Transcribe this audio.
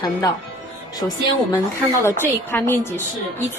成的。首先，我们看到的这一块面积是一。